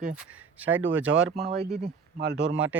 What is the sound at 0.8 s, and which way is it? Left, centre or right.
Speech, right.